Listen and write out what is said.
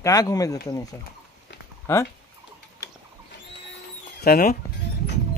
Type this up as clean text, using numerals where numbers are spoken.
कहाँ घूमे जाता नहीं सर? हाँ सानू?